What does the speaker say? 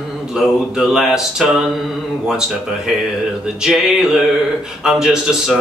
Load the last ton, one step ahead of the jailer. I'm just a son.